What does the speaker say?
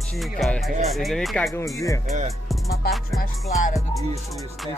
Cara. Ele é meio cagãozinho. É. Uma parte mais clara do que isso. Tem.